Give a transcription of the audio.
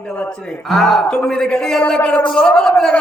వచ్చినాయి. 9 గడియల్ల కడుపు లోపల.